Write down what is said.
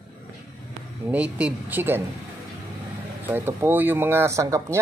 Native chicken. So ito po yung mga sangkap niya.